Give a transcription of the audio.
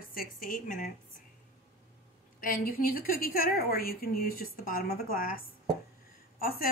6 to 8 minutes. And you can use a cookie cutter or you can use just the bottom of a glass. Also,